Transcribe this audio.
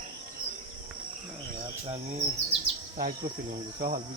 রাত্রে আমি ট্রাই করছিলাম যে সকাল।